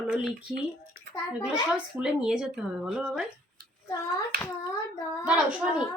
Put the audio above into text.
বলো লিখি, এগুলো সব স্কুলে নিয়ে যেতে হবে, বলো বাবাই। ক খ দ। দাঁড়াও শোনি।